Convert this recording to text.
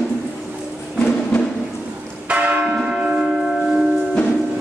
(no speech)